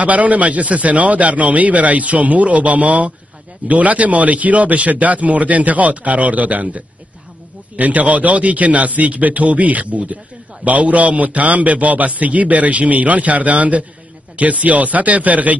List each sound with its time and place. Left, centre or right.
0.0 s a man's voice: right